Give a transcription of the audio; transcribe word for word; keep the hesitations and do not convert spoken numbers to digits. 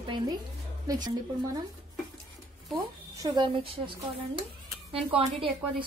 అయిపోయింది మిక్స్ అండి. ఇప్పుడు మనం షుగర్ మిక్స్ చేసుకోవాలండి. నేను క్వాంటిటీ ఎక్కువ.